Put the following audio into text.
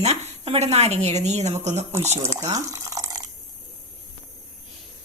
നമ്മുടെ നാരങ്ങയുടെ നീര് നമുക്കൊന്ന് ഒഴിച്ചു കൊടുക്കാം.